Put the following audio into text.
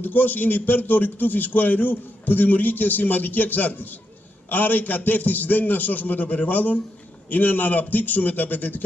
Είναι υπέρ του ορυκτού φυσικού αερίου που δημιουργεί και σημαντική εξάρτηση. Άρα η κατεύθυνση δεν είναι να σώσουμε το περιβάλλον, είναι να αναπτύξουμε τα επενδυτικά.